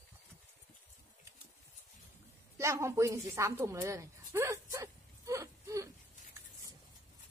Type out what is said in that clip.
แลงของปุ๋ยนี่สิ 3 ทุ่มเลยเด้อนี่